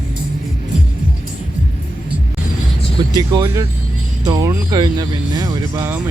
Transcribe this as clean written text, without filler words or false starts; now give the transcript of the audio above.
Kuttikol town കഴിഞ്ഞ പിന്നെ ഒരു ഭാഗം.